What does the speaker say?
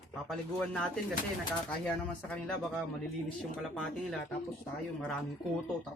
Papaliguan natin kasi nakakahiya naman sa kanila, baka malilinis yung kalapati nila tapos tayo maraming kuto.